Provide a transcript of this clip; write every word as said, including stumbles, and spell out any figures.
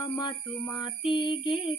ಮಾತು ಮಾತಿಗೆ.